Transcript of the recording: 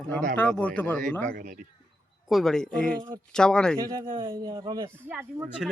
নামটা বলতে পারবো না। কই বাড়ি? এই চা বাগানের? ছেলে।